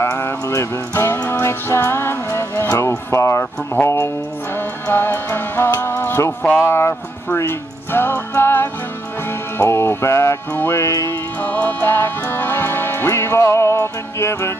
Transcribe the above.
I'm living, In which I'm living, so far from home, so far from home, so far from free. So far from free. Hold back the way, Hold back the way we've all been given.